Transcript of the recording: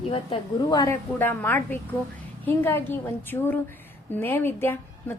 ಇವತ್ತು ಗುರುವಾರ ಕೂಡ ಮಾಡಬೇಕು. ಹೀಗಾಗಿ ಒಂಚೂರು ನೈವೇದ್ಯ.